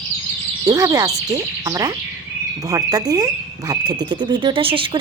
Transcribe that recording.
এভাবে আজকে আমরা ভর্তা দিয়ে ভাত খেতে খেতে ভিডিওটা শেষ করে।